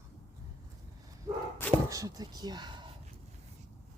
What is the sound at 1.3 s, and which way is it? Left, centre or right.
Speech, centre.